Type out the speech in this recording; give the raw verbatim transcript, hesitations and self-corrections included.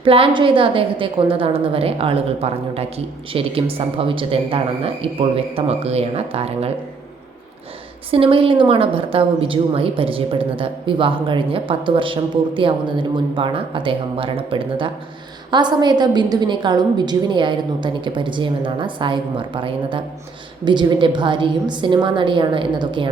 Plan ചെയ്ത് അദ്ദേഹത്തെ കൊന്നതാണെന്ന് വരെ ആളുകൾ പറഞ്ഞുണ്ടാക്കി. ശരിക്കും സംഭവിച്ചത് എന്താണെന്ന് ഇപ്പോൾ വ്യക്തമാക്കുകയാണ് താരങ്ങൾ. സിനിമയിൽ നിന്നുമാണ് ഭർത്താവ് ബിജുവുമായി പരിചയപ്പെടുന്നത്. വിവാഹം കഴിഞ്ഞ് പത്ത് വർഷം പൂർത്തിയാവുന്നതിന് മുൻപാണ് അദ്ദേഹം മരണപ്പെടുന്നത്. ആ സമയത്ത് ബിന്ദുവിനേക്കാളും ബിജുവിനെയായിരുന്നു തനിക്ക് പരിചയമെന്നാണ് സായികുമാർ പറയുന്നത്. ബിജുവിന്റെ ഭാര്യയും സിനിമാ നടിയാണ് എന്നതൊക്കെയാണ്.